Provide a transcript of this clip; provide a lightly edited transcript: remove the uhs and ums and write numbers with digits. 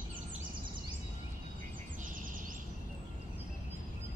(no speech)